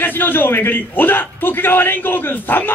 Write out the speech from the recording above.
長篠城をめぐり織田徳川連合軍3万。